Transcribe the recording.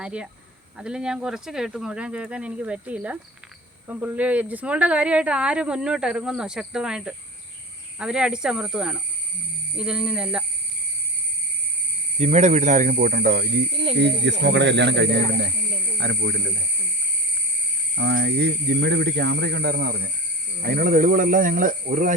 ആര്യ, അതിൽ ഞാൻ കുറച്ച് കേട്ടു, മുഴുവൻ കേൾക്കാൻ എനിക്ക് പറ്റിയില്ല. അപ്പം പുള്ളി ജിസ്മോളുടെ കാര്യമായിട്ട് ആര് മുന്നോട്ട് ഇറങ്ങുന്നോ ശക്തമായിട്ട് അവരെ അടിച്ചമർത്തുകയാണ് ഇതിൽ നിന്നെല്ലാം. ജിമ്മിയുടെ വീട്ടിൽ ആരെങ്കിലും പോയിട്ടുണ്ടോ? ഈ ജിസ്മോക്കടെ കല്യാണം കഴിഞ്ഞ പിന്നെ ആരും പോയിട്ടില്ലല്ലേ? ഈ ജിമ്മിയുടെ വീട്ടിൽ ക്യാമറയൊക്കെ ഉണ്ടായിരുന്നു അറിഞ്ഞ്. അതിനുള്ള തെളിവുകളെല്ലാം ഞങ്ങൾ ഒരു പ്രാവശ്യം.